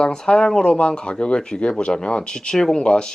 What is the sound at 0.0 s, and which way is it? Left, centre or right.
Speech, left.